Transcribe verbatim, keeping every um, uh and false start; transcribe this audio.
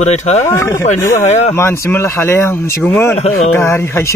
बोरायथार बायनोबो हाया। मानसिमोनला हाले आं मिथिगौमोन गारि हायसो।